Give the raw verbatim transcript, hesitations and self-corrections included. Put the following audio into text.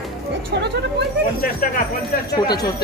ছোট ছোট পঞ্চাশ টাকা, পঞ্চাশ। छोटे छोटे।